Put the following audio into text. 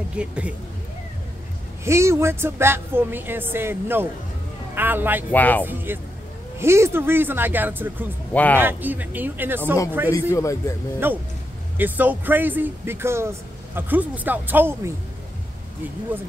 Get picked. He went to bat for me and said, no, I like this. He's the reason I got into the Crucible. Wow. Not even, and it's so crazy. That he feel like that, man. No, it's so crazy because a Crucible scout told me, yeah, you wasn't.